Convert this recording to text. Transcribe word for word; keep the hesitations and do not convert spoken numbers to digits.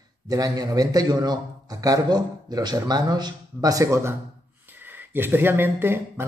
Del año noventa y uno, a cargo de los hermanos Bassegoda. Y especialmente van